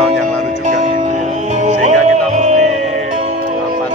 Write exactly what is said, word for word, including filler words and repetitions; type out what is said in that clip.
Tahun yang lalu juga gitu ya. Sehingga kita mesti apa